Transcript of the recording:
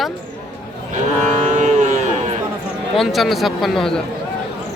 55-56 হাজার।